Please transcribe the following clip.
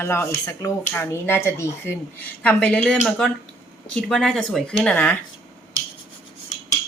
ลองอีกสักลูกคราวนี้น่าจะดีขึ้นทำไปเรื่อยๆ มันก็ คิดว่าน่าจะสวยขึ้นอะนะ